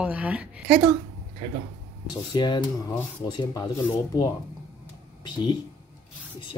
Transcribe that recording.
了哈，开动。开动。首先啊，我先把这个萝卜皮。